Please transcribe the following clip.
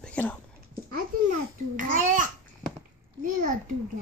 Pick it up. I did not do that. Lila do that.